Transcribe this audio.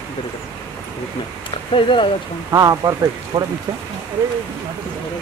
Sir इधर आ जाओ। हाँ परफेक्ट, थोड़ा पीछे। अरे।